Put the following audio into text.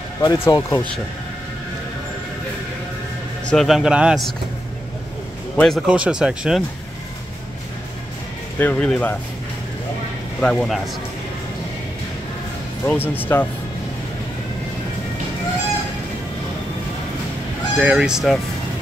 But it's all kosher. So if I'm gonna ask, where's the kosher section? They'll really laugh, but I won't ask. Frozen stuff, dairy stuff.